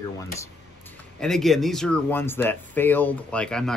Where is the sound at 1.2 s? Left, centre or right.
Centre.